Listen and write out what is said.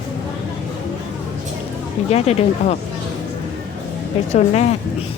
เดี๋ยวย่าจะเดินออก ไปโซนแรก